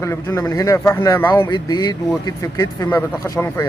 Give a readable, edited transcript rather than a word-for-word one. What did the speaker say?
اللي بيجونا من هنا، فإحنا معاهم ايد بايد وكتف بكتف، ما بنتاخرش عنهم في اي.